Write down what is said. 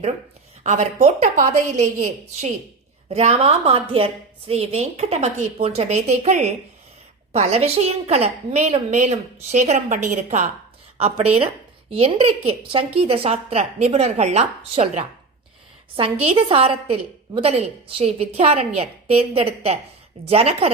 என்றும் அவர் போட்ட பாதையிலேயே ஸ்ரீ ராமாமாத்தியர், ஸ்ரீ வெங்கடமகி போன்ற மேதைகள் பல விஷயங்களை மேலும் மேலும் சேகரம் பண்ணியிருக்கா அப்படின்னு இன்றைக்கு சங்கீத சாஸ்திர நிபுணர்கள்லாம் சொல்றா. சங்கீத சாரத்தில் முதலில் ஸ்ரீ வித்யாரண்யர் தேர்ந்தெடுத்த ஜனக